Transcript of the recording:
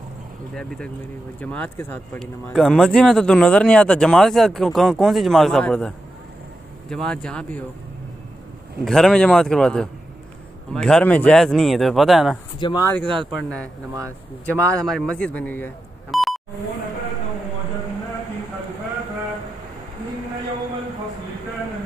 अभी तक मेरी जमात के साथ पढ़ी नमाज। मस्जिद में तो तू नजर नहीं आता, जमात के साथ कौन सी जमात के साथ पढ़ता है? जमात जहाँ भी हो। घर में जमात करवाते हो? घर में जायज़ नहीं है, तुम्हें पता है ना। जमात के साथ पढ़ना है नमाज। जमात हमारी मस्जिद बनी हुई है। ونباتا وجنات ألفافا إن يوم الفصل كان।